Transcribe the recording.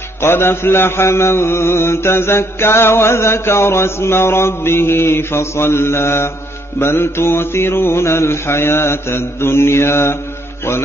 قد أفلح من تزكى وذكر اسم ربه فصلى. بل تؤثرون الحياة الدنيا.